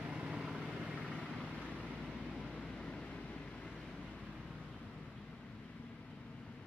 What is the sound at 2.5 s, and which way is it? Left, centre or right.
Vehicle, centre.